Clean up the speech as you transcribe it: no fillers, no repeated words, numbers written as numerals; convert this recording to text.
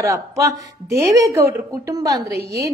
ಅಪ್ಪ ದೇವೇಗೌಡರ ಕುಟುಂಬ ಅಂದ್ರೆ ಏನು?